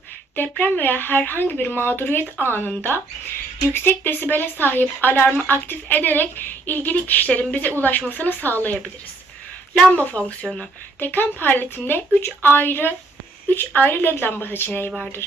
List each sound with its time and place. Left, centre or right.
0.6 s speech: left
9.9 s speech: left
11.0 s speech: left
14.7 s speech: left